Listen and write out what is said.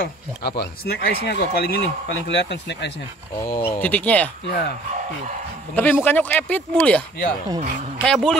Apa? Snake eyes-nya kok paling ini, paling kelihatan snake eyes-nya. Oh. Titiknya ya? Iya. Tuh. Tapi mukanya kayak pitbull ya? Iya. Kayak bully.